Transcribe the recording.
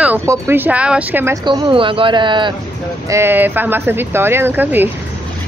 Não, Popijá eu acho que é mais comum. Agora, Farmácia Vitória, nunca vi.